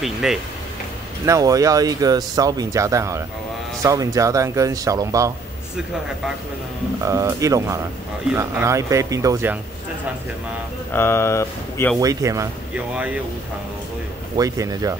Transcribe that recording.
饼类，那我要一个烧饼夹蛋好了。好啊。烧饼夹蛋跟小笼包。 4颗还8颗呢？一笼好了。好，一笼。然后一杯冰豆浆。正常甜吗？有微甜吗？有啊，也有无糖的，都有。微甜的就好。